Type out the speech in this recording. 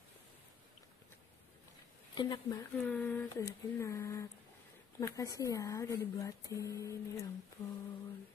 Enak banget, enak-enak. Makasih ya udah dibuatin, ya ampun.